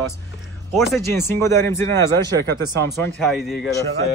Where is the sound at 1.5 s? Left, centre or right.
Right.